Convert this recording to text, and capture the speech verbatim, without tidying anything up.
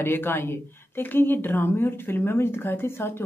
कहाँ ये, लेकिन ये ड्रामे और फिल्मों में दिखाए थे सच।